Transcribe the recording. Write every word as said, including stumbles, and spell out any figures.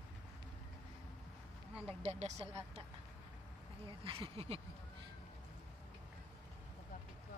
Ah, nagdadasal ata. Ayan.